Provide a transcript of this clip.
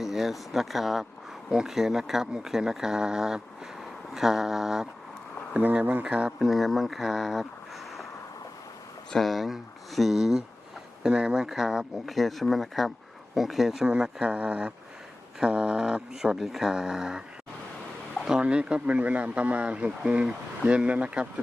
S นะครับ โอเคนะครับ โอเคนะครับ ครับ เป็นยังไงบ้างครับ เป็นยังไงบ้างครับ แสงสี เป็นยังไงบ้างครับ โอเคใช่ไหมนะครับ โอเคใช่ไหมนะครับ ครับ สวัสดีครับ ตอนนี้ก็เป็นเวลาประมาณ6 โมงเย็นแล้วนะครับ